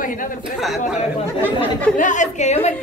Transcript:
No, es que yo me